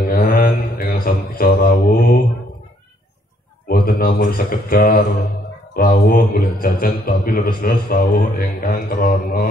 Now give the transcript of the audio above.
Ingkang sampun rawuh, mboten namung sekedar rawuh golek jajan, tapi leres-leres rawuh ingkang krana.